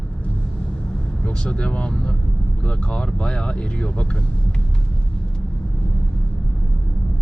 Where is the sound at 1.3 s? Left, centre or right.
Left.